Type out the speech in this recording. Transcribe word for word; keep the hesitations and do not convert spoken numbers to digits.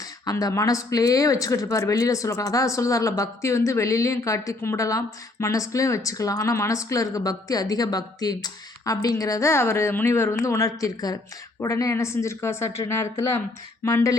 அந்த மனசுக்குள்ளேயே வச்சுக்கிட்டு இருப்பார், வெளியில் சொல்ல. அதான் சொல்லுதார்ல, பக்தி வந்து வெளியிலையும் காட்டி கும்பிடலாம், மனசுக்குள்ளேயும் வச்சுக்கலாம். ஆனால் மனசுக்குள்ளே இருக்க பக்தி அதிக பக்தி அப்படிங்கிறத அவர் முனிவர் வந்து உணர்த்தியிருக்கார். உடனே என்ன செஞ்சுருக்கார், சற்று நேரத்தில் மண்டலி.